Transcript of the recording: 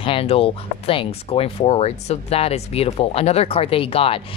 Handle things going forward. So that is beautiful. Another card they got.